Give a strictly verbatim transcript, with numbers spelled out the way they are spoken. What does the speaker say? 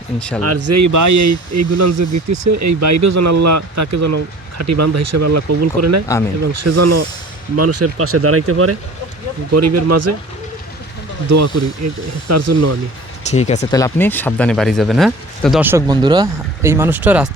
ইনশাল্লাহ। আর যেই ভাই এই এইগুলো যে দিতেছে, এই বাইরেও যেন আল্লাহ তাকে যেন খাঁটি বান্দা হিসেবে আল্লাহ কবুল করে নেয় আমিন। এবং সে যেন মানুষের পাশে দাঁড়াইতে পারে গরিবের মাঝে, দোয়া করি এ- তার জন্য আমি। ঠিক আছে, তাহলে আপনি সাবধানে বাড়ি যাবেন। হ্যাঁ, তো দর্শক বন্ধুরা, এই মানুষটা রাস্তা।